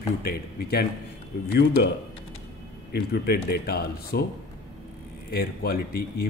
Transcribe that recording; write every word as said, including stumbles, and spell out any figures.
Imputed. We can view the imputed data also. Air quality.